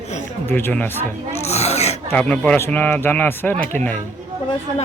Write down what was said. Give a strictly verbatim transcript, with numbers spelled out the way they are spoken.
দুজন আছে। তা আপনার পড়াশোনা জানা আছে নাকি নাই? পড়াশোনা।